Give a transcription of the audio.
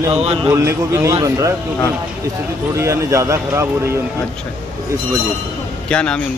उनको बोलने को भी नहीं बन रहा है क्योंकि स्थिति थोड़ी यानी ज़्यादा ख़राब हो रही है उनकी। अच्छा, तो इस वजह से। क्या नाम है उनका?